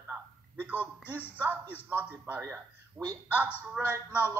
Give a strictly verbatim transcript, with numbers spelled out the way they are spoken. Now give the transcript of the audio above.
now, because distance is not a barrier. We ask right now,